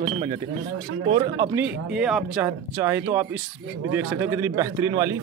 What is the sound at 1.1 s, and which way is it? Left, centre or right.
Speech, right.